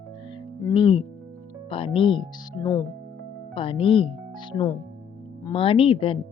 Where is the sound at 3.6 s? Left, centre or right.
Left.